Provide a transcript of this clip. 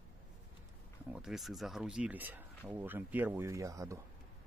Вот весы загрузились. Ложим первую ягоду.